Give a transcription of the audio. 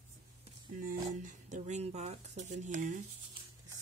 And then the ring box is in here.